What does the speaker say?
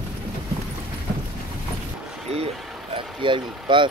Y aquí hay un paso.